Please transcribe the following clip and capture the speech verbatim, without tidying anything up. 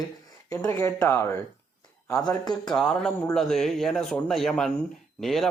என்று கேட்டாள். அதற்கு காரணம் உள்ளது என சொன்ன யமன் நேரம்.